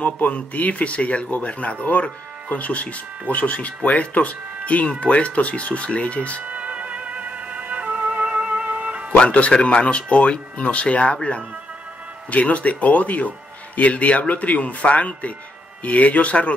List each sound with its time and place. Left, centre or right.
0.0 s speech: left
6.4 s music: right
9.1 s speech: left